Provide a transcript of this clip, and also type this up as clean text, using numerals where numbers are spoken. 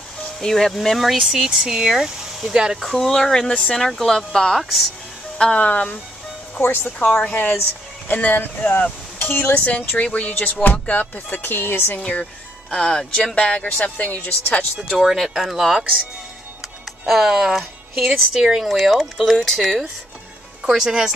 You have memory seats here. You've got a cooler in the center glove box. Of course, the car has, and then keyless entry where you just walk up. If the key is in your gym bag or something, you just touch the door and it unlocks. Heated steering wheel, Bluetooth. Of course, it has